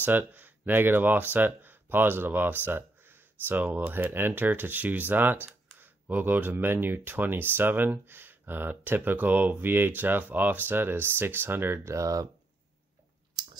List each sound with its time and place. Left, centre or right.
0.0 s speech: right
11.9 s speech: right
13.4 s chewing: right